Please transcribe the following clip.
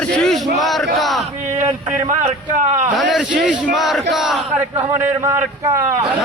শীষ মার্কা, বিএনপির মার্কা, ধানের শীষ মার্কা, তারেক রহমানের মার্কা।